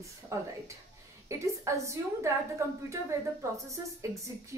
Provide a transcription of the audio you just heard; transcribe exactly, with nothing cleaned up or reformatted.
All right. It is assumed that the computer where the processes execute.